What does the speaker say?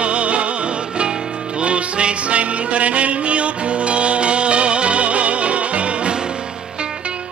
Tu sei sempre nel mio cuore.